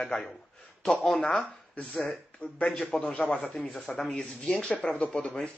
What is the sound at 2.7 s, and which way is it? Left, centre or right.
Speech, centre.